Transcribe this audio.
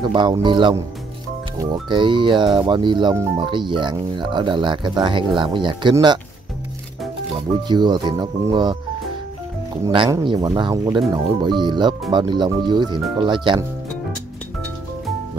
Cái bao ni lông của cái bao ni lông mà cái dạng ở Đà Lạt người ta hay làm cái nhà kính đó, mà buổi trưa thì nó cũng nắng nhưng mà nó không có đến nổi, bởi vì lớp bao ni lông ở dưới thì nó có lá chanh.